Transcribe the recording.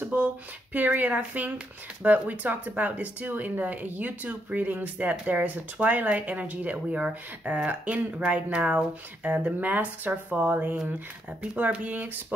Period, I think. But we talked about this too in the YouTube readings, that there is a twilight energy that we are in right now. The masks are falling, people are being exposed.